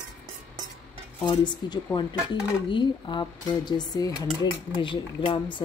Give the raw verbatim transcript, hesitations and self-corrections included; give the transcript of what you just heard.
और इसकी जो क्वांटिटी होगी, आप जैसे hundred major grams.